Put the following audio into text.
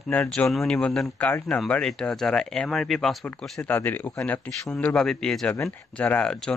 আপনার জন্ম নিবন্ধন কার্ড নাম্বার, এটা যারা এমআরপি পাসপোর্ট করছে তাদের ওখানে আপনি সুন্দরভাবে পেয়ে যাবেন। যারা